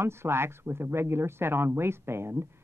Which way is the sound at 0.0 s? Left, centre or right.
Right.